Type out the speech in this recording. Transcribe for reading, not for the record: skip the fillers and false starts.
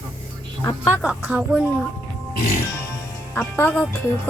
아빠가 가고 있는, 아빠가 그거.